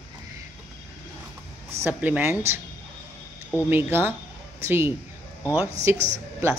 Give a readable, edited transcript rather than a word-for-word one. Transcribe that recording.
Supplement omega 3 और 6+।